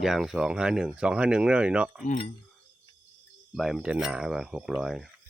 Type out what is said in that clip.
ยาง251 251แล้วนี่เนาะ อืม ใบมันจะหนากว่า600